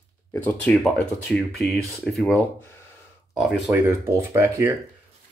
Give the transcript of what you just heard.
It's a two piece, if you will. Obviously, there's bolts back here.